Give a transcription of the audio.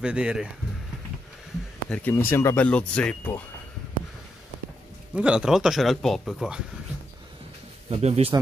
Vedere, perché mi sembra bello zeppo. Comunque l'altra volta c'era il pop qua. L'abbiamo visto.